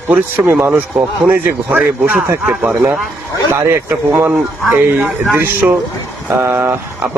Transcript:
পরিশ্রমী মানুষ কখনোই যে ঘরে বসে থাকতে পারে না, তারই একটা প্রমাণ এই দৃশ্য।